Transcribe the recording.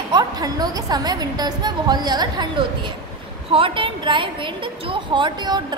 और ठंडों के समय विंटर्स में बहुत ज़्यादा ठंड होती है। Hot and dry wind, जो हॉट और